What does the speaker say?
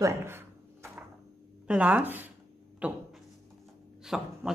12 plus 2. So